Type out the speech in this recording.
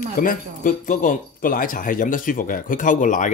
咁咧，個奶茶係飲得舒服嘅，佢溝個奶。